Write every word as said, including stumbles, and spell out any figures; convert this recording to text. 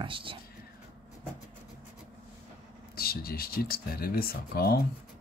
trzydzieści cztery wysoko.